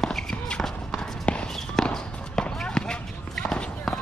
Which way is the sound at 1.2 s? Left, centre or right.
Left.